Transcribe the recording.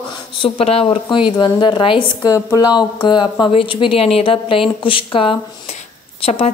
சூப்பராக இருக்கும். இது வந்து ரைஸ்க்கு, புலாவுக்கு, அப்புறம் வெஜ் பிரியாணி, ஏதாவது ப்ளைன் குஷ்கா, சப்பாத்தி.